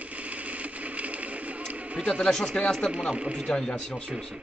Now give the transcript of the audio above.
Putain, t'as de la chance qu'elle est instable mon arme. Oh putain, il est un silencieux aussi.